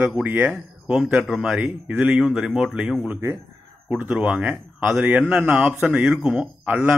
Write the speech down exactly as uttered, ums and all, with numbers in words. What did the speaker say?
கூடிய home theatre மாதிரி இதுலேயும் இந்த ரிமோட்லேயும் உங்களுக்கு கொடுத்துருவாங்க. அதில் என்னென்ன ஆப்ஷன் இருக்குமோ எல்லாம்.